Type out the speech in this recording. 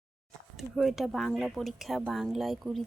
তো এটা বাংলা পরীক্ষা, বাংলায় 20।